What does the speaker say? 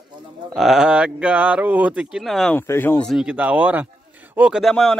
Ah, garoto, aqui não. Feijãozinho que da hora. Ô, cadê a maionese?